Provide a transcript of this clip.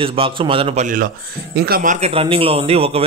Box మదనపల్లిలో. ఇంకా market రన్నింగ్లో ఉంది. ఒకవేళ.